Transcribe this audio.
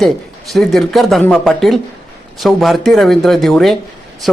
श्री दिनकर धर्मा पाटील, सौ भारती रवींद्र धिवरे.